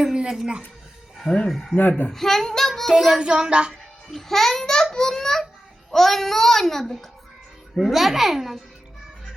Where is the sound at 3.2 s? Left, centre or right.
Centre.